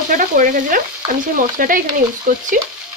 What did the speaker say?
মশলাটা করে রেখেছিলাম, আমি সেই মশলাটা এখানে ইউজ করছি।